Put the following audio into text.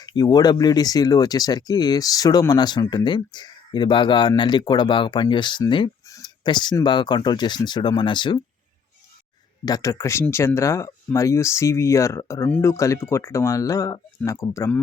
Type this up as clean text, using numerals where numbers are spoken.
ఈ OWDCలో వచ్చేసరికి సుడోమోనాస్ ఉంటుంది. ఇది బాగా నల్లికి కూడా బాగా పనిచేస్తుంది, పెస్ట్ని బాగా కంట్రోల్ చేస్తుంది సుడోమోనాస్. డాక్టర్ కృష్ణచంద్ర మరియు CVR రెండు కలిపి కొట్టడం వల్ల నాకు.